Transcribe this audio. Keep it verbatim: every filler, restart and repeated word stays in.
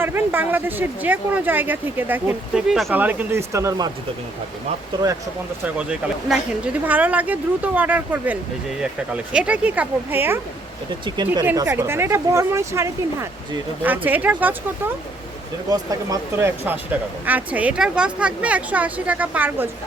পারবেন বাংলাদেশের যে কোনো জায়গা থেকে। দেখেন, খুবই প্রত্যেকটা কালারে কিন্তু স্ট্যান্ডার্ড মার্জিত কিন্তু থাকবে। মাত্র একশো পঞ্চাশ টাকা গজের কালেকশন। দেখেন, যদি ভালো লাগে দ্রুত অর্ডার করবেন। এই যে এই একটা কালেকশন। এটা কি কাপড় ভাইয়া? এটা chicken curry. Chicken curry, তাহলে এটা বহর মনে হয় সাড়ে তিন হাত। জি, এটা বহর। আচ্ছা, এটার গজ কত? এটার গজ থাকে মাত্র একশো আশি টাকা গজ। আচ্ছা, এটার গজ থাকবে একশো আশি টাকা পার গজ।